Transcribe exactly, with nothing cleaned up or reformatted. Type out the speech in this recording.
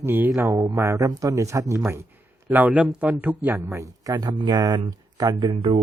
นี้เรามาเริ่มต้นในชาตินี้ใหม่ เราเริ่มต้นทุกอย่างใหม่ การทำงาน การเรียนรู้